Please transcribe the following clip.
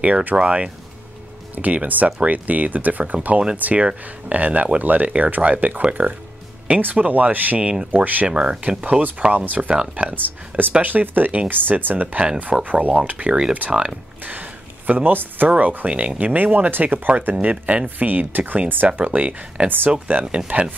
Air dry. You can even separate the different components here, and that would let it air dry a bit quicker. Inks with a lot of sheen or shimmer can pose problems for fountain pens, especially if the ink sits in the pen for a prolonged period of time. For the most thorough cleaning, you may want to take apart the nib and feed to clean separately and soak them in pen